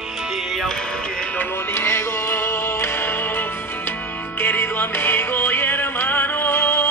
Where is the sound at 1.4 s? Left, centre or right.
Left.